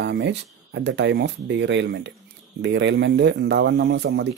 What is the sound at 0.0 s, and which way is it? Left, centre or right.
Speech, right.